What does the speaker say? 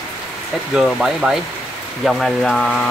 SG77. Dòng này là.